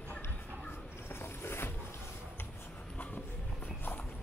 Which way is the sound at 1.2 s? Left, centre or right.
Left.